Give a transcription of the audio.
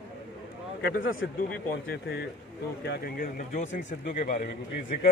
Captain साहब, सिद्धू भी पहुंचे थे, तो क्या कहेंगे नवजोत सिंह सिद्धू के बारे में, क्योंकि जिक्र।